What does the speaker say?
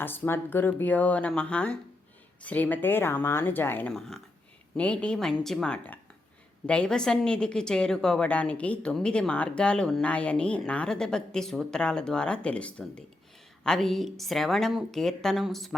అస్మద్గురుభ్యో నమః. శ్రీమతే రామానుజాయ నమః. నేటి మంచి మాట. దైవ సన్నిధికి చేరుకోవడానికి 9 మార్గాలు ఉన్నాయని నారద భక్తి సూత్రాల ద్వారా తెలుస్తుంది. అవి శ్రవణం, కీర్తనం,